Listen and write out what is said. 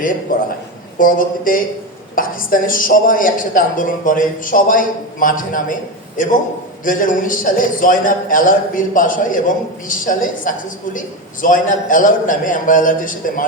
Rape করা হয়। পরবর্তীতে পাকিস্তানের সবাই একসাথে আন্দোলন করে, সবাই মাঠে নামে এবং 2019 সালে জয়নাব alert bill pass হয় এবং 20 সালে সাকসেসফুলি জয়নাব অ্যালার্ট নামে অ্যাম্বার অ্যালার্টের সাথে।